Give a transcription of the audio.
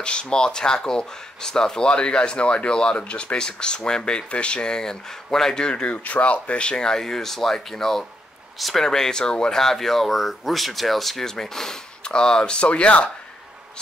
Small tackle stuff. A lot of you guys know I do a lot of just basic swim bait fishing, and when I do trout fishing, I use like, you know, spinner baits or what have you, or rooster tails, excuse me. So yeah.